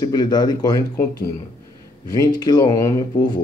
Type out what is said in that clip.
Sensibilidade em corrente contínua, 20 kΩ por volt.